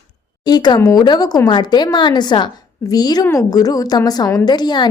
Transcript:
ఇక మూడవ కుమార్తె మానస. వీరు ముగ్గురు తమ సౌందర్యాన్ని.